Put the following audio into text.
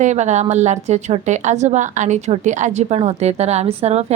ते बघा, मल्हारचे छोटे आजोबा आणि छोटी आजी पण होते. तर आम्ही सर्व.